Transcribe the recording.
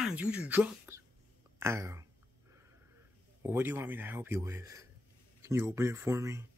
You do drugs. Oh. Well, what do you want me to help you with? Can you open it for me?